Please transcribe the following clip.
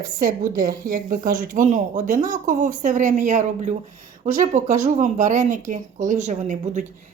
Все буде, як би кажуть, воно одинаково все время я роблю. Уже покажу вам вареники, коли вже вони будуть.